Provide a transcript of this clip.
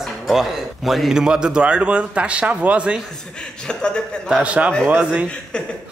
Ó, o mini moto do Eduardo, mano, tá chavosa, hein? Já tá depenado. Tá chavosa, hein?